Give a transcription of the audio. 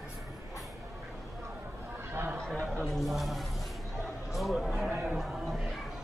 ما شاء الله.